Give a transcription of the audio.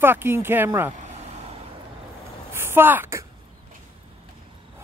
Fucking camera. Fuck!